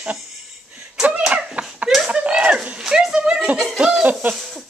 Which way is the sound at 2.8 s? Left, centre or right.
Centre.